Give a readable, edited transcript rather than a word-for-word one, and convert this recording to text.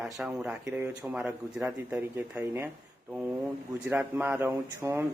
આશા હું રાખી રહ્યો છું મારા ગુજરાતી તરીકે થઈને. તો હું ગુજરાતમાં રહું છું.